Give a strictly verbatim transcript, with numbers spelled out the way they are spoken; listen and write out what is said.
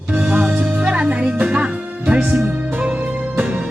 어, 특별한 날이니까 열심히.